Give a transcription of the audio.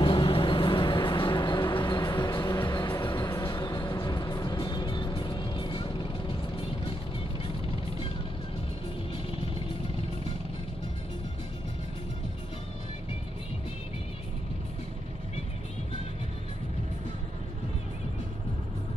(no speech)